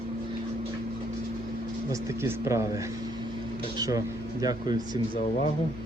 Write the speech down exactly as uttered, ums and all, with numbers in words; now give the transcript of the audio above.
Ось такі справи. Так що дякую всім за увагу.